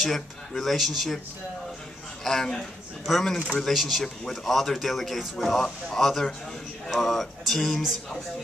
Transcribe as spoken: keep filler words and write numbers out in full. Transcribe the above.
Relationship and permanent relationship with other delegates, with other uh, teams.